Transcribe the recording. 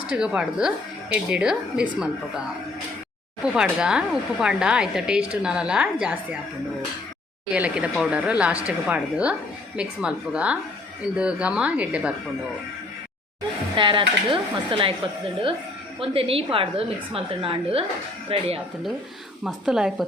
ಲಾಸ್ಟಿಗೆ ಪಾಡ್ದು ಎಡ್ಡೆಡು ಮಿಕ್ಸ್ ಮಲ್ಪುಗ. ಉಪ್ಪು ಪಾಡ್ಗ. ಉಪ್ಪು ಪಾಂಡ ಆಯ್ತ ಟೇಸ್ಟ್ ನನಲ ಜಾಸ್ತಿ ಆಪುಂಡು. ಏಲಕ್ಕಿದ ಪೌಡರ್ ಲಾಸ್ಟಿಗೆ ಪಾಡ್ದು ಮಿಕ್ಸ್ ಮಲ್ಪುಗ. ಇಂದು ಘಮ ಎಡ್ಡೆ ಬರ್ಪುಂಡು. ತಯಾರಾತುಂಡು, ಮಸ್ತ್ ಲಾಯ್ಕ್ ಬತ್ತುಂಡು. ಒಂತೆ ನೀ ಪಾಡ್ದು ಮಿಕ್ಸ್ ಮಲ್ತುಂಡು ರೆಡಿ ಆತುಂಡು. ಮಸ್ತ್ ಲಾಯ್ಕ್.